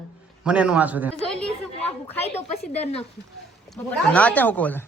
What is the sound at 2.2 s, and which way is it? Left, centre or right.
Speech, centre.